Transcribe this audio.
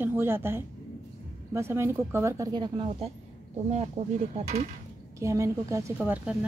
हो जाता है, बस हमें इनको कवर करके रखना होता है। तो मैं आपको अभी दिखाती हूँ कि हमें इनको कैसे कवर करना।